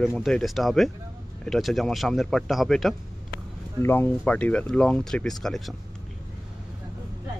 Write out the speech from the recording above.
এর মধ্যে এই ড্রেসটা হবে। এটা হচ্ছে জামার সামনের পার্টটা হবে। এটা long party long three piece collection.